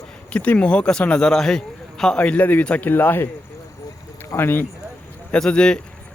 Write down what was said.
किती मोहक असा नजारा आहे. हा अहिल्यादेवीचा किल्ला आहे आणि याचं जे